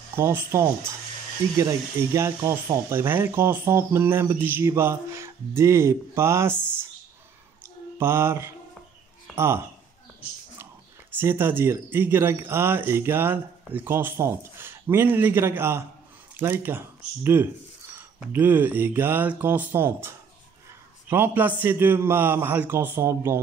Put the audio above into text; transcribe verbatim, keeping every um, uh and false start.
Constante. Y égale constante. طيب، هاي ال constante منين بدي اجيبها؟ D passe par A. C'est-à-dire Y A égale ال constante. مين ال Y A؟ ليكا deux. deux égale constante. Remplacer deux محل constante.